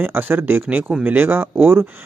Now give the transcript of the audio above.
असर देखने को मिलेगा और।